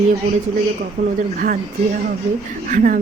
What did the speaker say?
পড়েছিল যে কখন ওদের ভাত দেওয়া হবে। আর।